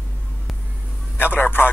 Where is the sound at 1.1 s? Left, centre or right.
Left.